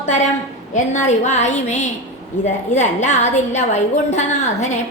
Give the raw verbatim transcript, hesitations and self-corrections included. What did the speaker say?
തരം എന്നറിവായിമേ. ഇത് ഇതല്ലാതില്ല വൈകുണ്ഠനാഥനെ.